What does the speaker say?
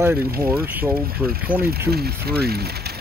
Riding horse sold for $22,300.